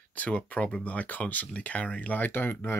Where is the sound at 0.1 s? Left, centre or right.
Left.